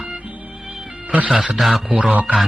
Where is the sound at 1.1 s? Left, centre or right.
Right.